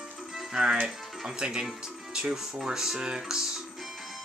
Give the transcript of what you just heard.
Alright, I'm thinking 2, 4, 6.